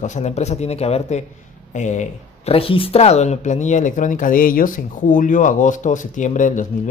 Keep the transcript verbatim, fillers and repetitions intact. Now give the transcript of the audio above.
O sea, la empresa tiene que haberte eh, registrado en la planilla electrónica de ellos en julio, agosto o septiembre del dos mil.